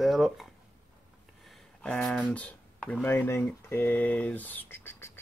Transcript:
There, look. And remaining is